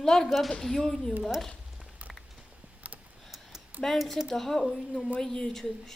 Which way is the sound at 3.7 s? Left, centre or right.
Right.